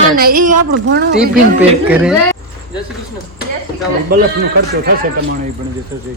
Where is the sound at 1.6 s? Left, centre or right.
Centre.